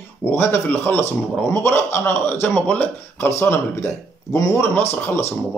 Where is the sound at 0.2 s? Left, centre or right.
Left.